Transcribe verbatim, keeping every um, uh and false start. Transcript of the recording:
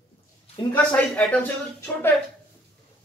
इनका size atom से तो छोटा है।